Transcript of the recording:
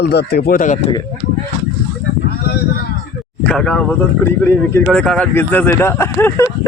তার থেকে পড়ে থাকার থেকে। কাকা বোতল কুড়িয়ে কুড়িয়ে বিক্রি করে, কাকার বিজনেস এটা।